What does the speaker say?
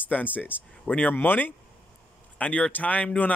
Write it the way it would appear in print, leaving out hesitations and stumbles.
Instances when your money and your time do not